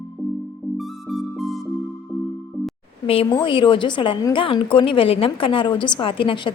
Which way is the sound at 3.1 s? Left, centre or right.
Centre.